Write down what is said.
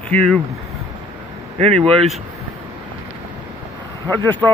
Cube. Anyways, I just thought